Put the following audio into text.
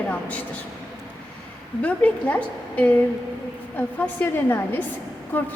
Almıştır. Böbrekler fascia renalis, corpus.